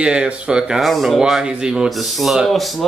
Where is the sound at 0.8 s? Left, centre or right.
Centre.